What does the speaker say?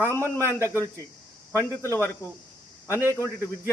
Common man దగ్గర నుంచి పండితుల వరకు అనేకమైన విద్య.